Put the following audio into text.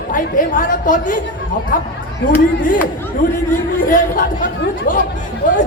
ไปเปมาแล้วตอนนี้เอาครับ ดูดีๆดูดีๆมีเหตุครับท่านผู้ชมเฮ้ย